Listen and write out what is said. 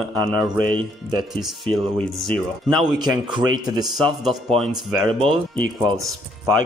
an array that is filled with 0. Now we can create the self.points variable equals